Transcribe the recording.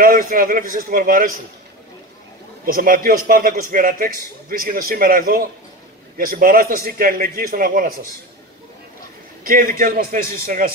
Συνάδελφοι, συναδέλφοι του Βαρβαρέσου, το Σωματείο Σπάρτακος Βιερατέξ βρίσκεται σήμερα εδώ για συμπαράσταση και αλληλεγγύη στον αγώνα σας. Και οι δικές μας θέσεις εργασίας.